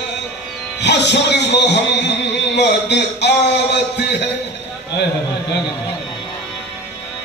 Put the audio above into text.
हसन मोहम्मद आवत है। क्या कहना।